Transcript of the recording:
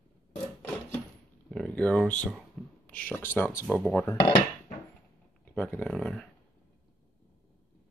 There we go. So shark snout's above water. Get back down there.